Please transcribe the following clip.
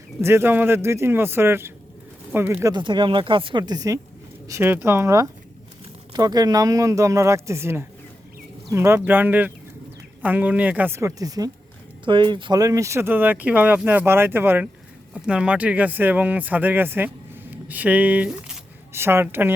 যেহেতু আমাদের 2-3 বছরের অভিজ্ঞতা থেকে আমরা কাজ করতেছি, সেহেতু আমরা টকের নামগন্ধ আমরা রাখতেছি না, আমরা ব্র্যান্ডের আঙ্গুর নিয়ে কাজ করতেছি। তো এই ফলের মিষ্টতা কীভাবে আপনারা বাড়াইতে পারেন আপনার মাটির কাছে এবং ছাদের কাছে, সেই সারটা নিয়ে।